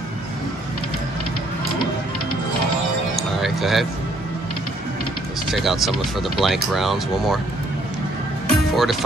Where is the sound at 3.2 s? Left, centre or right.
Centre.